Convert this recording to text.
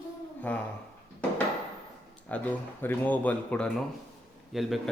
ಹಾಂ, ಅದು ರಿಮೂವಬಲ್ ಕೂಡ, ಎಲ್ಲಿ ಬೇಕಾ.